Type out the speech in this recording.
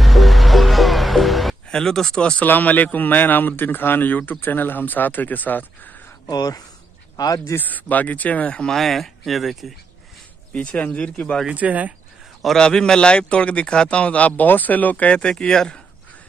Hello दोस्तों, अस्सलाम वालेकुम। मैं इनामुद्दीन खान, यूट्यूब चैनल हम साथ है के साथ। और आज जिस बागीचे में हम आए हैं, ये देखिए पीछे अंजीर की बागीचे हैं। और अभी मैं लाइव तोड़ के दिखाता हूँ। तो आप बहुत से लोग कहते हैं कि यार